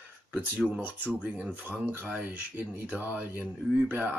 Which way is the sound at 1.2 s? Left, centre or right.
Centre.